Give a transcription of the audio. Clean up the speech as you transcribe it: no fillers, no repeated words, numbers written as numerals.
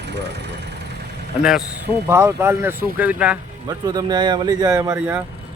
બરાબર. અને શું ભાવ તાલ ને શું કેવી રીતના? મરચું તમને અહીંયા મળી જાય અમારે અહીંયા.